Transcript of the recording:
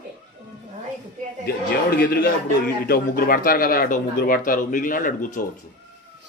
దేవుడికి ఎదురుగా ఇప్పుడు ఇటు ఒక ముగ్గురు పడతారు కదా, అటు ఒక ముగ్గురు పడతారు, మిగిలిన వాళ్ళు అటు కూర్చోవచ్చు.